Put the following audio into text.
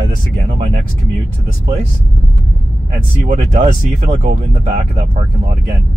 This again on my next commute to this place and see what it does. See if it'll go in the back of that parking lot again.